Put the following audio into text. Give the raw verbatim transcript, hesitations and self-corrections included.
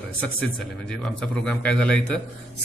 Success झाले. म्हणजे आमचा प्रोग्राम काय झाला इथं?